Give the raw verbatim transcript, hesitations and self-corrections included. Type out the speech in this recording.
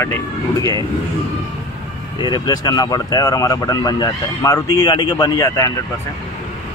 टूट गया है, ये रिप्लेस करना पड़ता है और हमारा बटन बन जाता है। मारुति की गाड़ी के बन ही जाता है हंड्रेड परसेंट।